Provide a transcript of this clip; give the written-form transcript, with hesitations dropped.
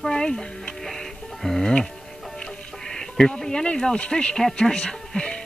Right. Probably any of those fish catchers.